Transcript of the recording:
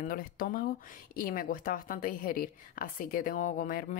El estómago y me cuesta bastante digerir, así que tengo que comerme.